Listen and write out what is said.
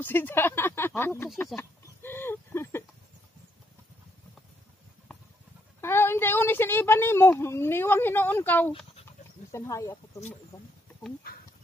Siya. Ano to siya? Ah, hindi uni sin iba nimo. Niwang hinuon kaw. Bisan haya ako tumo iban.